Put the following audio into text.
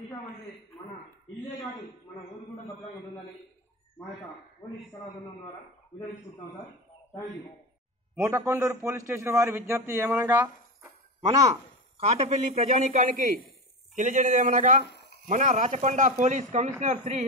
చేశామంటే మన ఇల్లే కాదు మన ఊరు కూడా భద్రంగా ఉంటుందని మా యొక్క పోలీస్ కళాబృందం ద్వారా విన్నవించుకుంటున్నాం sir. Thank you. Motakondur police station వారి విజ్ఞప్తి ఏమనగా, మన కాటపల్లి ప్రజానీకానికి తెలియజేయడం ఏమనగా, మన రాచకొండ పోలీస్ కమిషనర్ శ్రీ.